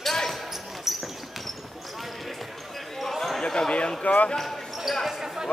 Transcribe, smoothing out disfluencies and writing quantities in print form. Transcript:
Яковенко.